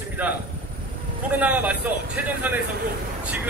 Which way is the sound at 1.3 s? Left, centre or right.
Centre.